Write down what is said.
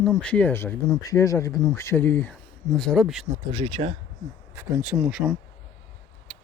Będą przyjeżdżać, będą chcieli, no, zarobić na to życie. W końcu muszą.